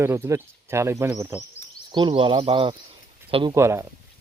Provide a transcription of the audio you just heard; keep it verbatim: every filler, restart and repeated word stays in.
రోజుల్లో చాలా ఇబ్బంది పడతావు. స్కూల్ పోవాలా, బాగా చదువుకోవాలా.